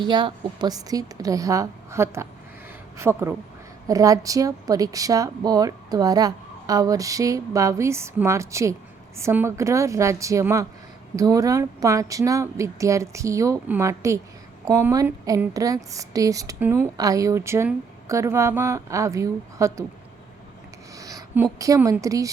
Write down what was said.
ઉપસ્થિત રહ્યા હતા. ફકરો. રાજ્ય પરીક્ષા બોર્ડ દ્વારા આ વર્ષે 22 માર્ચે સમગ્ર રાજ્યમાં ધોરણ 5ના વિદ્યાર્થીઓ માટે કોમન એન્ટ્રન્સ ટેસ્ટનું આયોજન કરવામાં આવ્યું હતું. મુખ્યમંત્રી.